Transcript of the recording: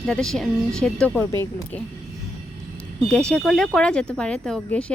যাতে সেদ্ধ করবে এগুলোকে। গ্যাসে করলেও করা যেতে পারে, তো গ্যাসে।